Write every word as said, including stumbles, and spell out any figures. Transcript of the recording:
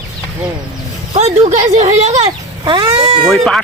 কই দু কেজি হয়ে যাবে। ওই পাশ।